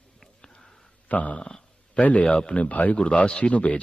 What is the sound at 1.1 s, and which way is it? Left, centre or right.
Speech, left.